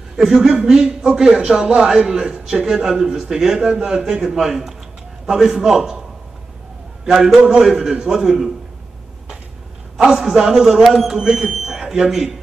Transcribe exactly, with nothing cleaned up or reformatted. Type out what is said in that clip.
If you give me, okay, inshallah, I'll check it and investigate and I'll take it mine. But if not, يعني no, no evidence, what will do? Ask the another one to make it يمين.